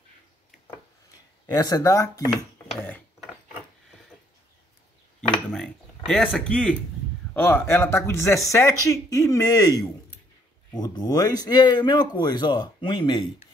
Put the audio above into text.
Essa é daqui, é. Aqui também. Essa aqui, ó, ela tá com 17,5 por 2. E é a mesma coisa, ó, 1,5.